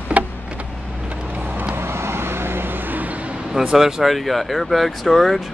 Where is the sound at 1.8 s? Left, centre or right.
Right.